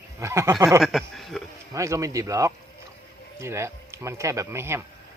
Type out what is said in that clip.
ไม่ก็ไม่ดิบหรอก นี่แหละ มันแค่แบบไม่แห้ม